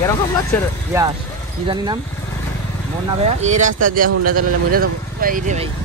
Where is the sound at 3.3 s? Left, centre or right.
Right.